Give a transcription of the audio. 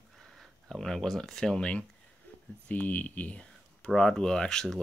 When I wasn't filming, the Broadwell actually